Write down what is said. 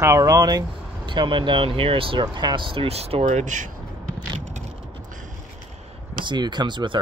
Power awning coming down here. This is our pass-through storage. You see it comes with our